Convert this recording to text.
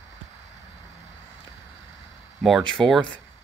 March 4th.